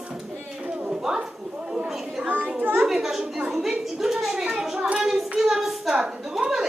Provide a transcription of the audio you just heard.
Лопатку оббігти навколо кубика, щоб не згубити, і дуже швидко, щоб вона не встигла розстати. Домовились?